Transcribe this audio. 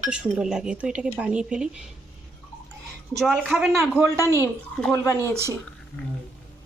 সুন্দর লাগে। তো এটাকে বানিয়ে ফেলি। জল খাবেন না, ঘোলটা নিন, ঘোল বানিয়েছি।